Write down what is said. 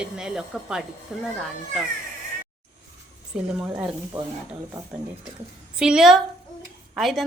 വരുന്നതിലൊക്കെ പഠിക്കുന്നതാണ് കേട്ടോ. ഫിലിമോൾ ഇറങ്ങി പോകുന്ന കേട്ടോ അവള് പപ്പന്റെ അടുത്തേക്ക്. ഫിലോ ആയി.